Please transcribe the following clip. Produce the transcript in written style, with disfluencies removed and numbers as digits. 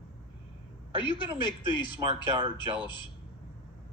Are you going to make the smart car jealous?